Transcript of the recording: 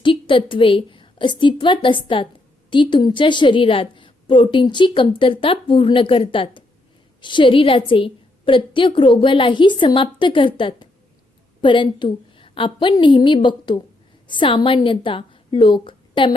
तत्वे अस्तित्वात असतात. ती तुमच्या शरीरात प्रोटीनची कमतरता पूर्ण करतात, शरीराचे प्रत्येक रोगालाही समाप्त करतात. परंतु आपण नेहमी बघतो, सामान्यतः लोक.